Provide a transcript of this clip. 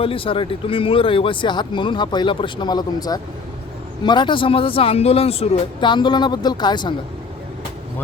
सराटी, तुम्ही मूळ रहिवासी आहात म्हणून हा पहिला प्रश्न मला तुमचा आहे. मराठा समाजाचं आंदोलन सुरू आहे, त्या आंदोलनाबद्दल काय सांगा?